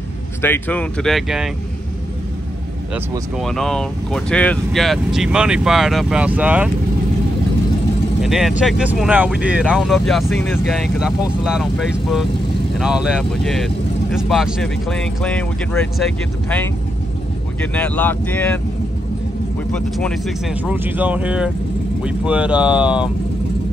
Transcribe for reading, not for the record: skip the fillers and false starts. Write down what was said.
Stay tuned to that, gang. That's what's going on. Cortez has got G Money fired up outside. And then check this one out we did. I don't know if y'all seen this, gang, because I post a lot on Facebook and all that. But yeah, this box Chevy clean, clean. We're getting ready to take it to paint. We're getting that locked in. We put the 26-inch Rucci's on here. We put